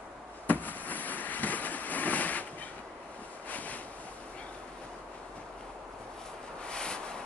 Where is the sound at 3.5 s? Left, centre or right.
Left.